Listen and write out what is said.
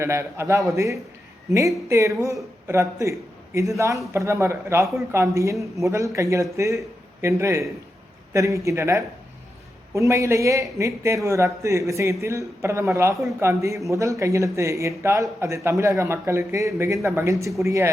அதாவது நீட் தேர்வு ரத்து, இதுதான் பிரதமர் ராகுல் காந்தியின் முதல் கையெழுத்து என்று தெரிவிக்கின்றனர். உண்மையிலேயே நீட் தேர்வு ரத்து விஷயத்தில் பிரதமர் ராகுல் காந்தி முதல் கையெழுத்து இட்டால் அது தமிழக மக்களுக்கு மிகுந்த மகிழ்ச்சிக்குரிய.